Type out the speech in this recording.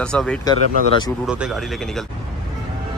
सब वेट कर रहे हैं अपना, जरा शूट वूट होते गाड़ी लेके निकल।